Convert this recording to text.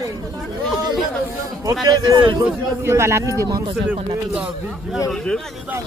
Ok, e jodi a nou Yo pa lapide mwen ankò jan yo konn lapide m. Lavi Jimmy Danger.